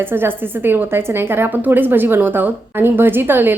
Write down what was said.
जास्तीचं तेल ओतायचं नाही, कारण आपण थोडीच भजी बनवत आहोत. आणि भजी तळलेलं.